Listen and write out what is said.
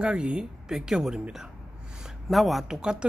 생각이 뺏겨버립니다. 나와 똑같은.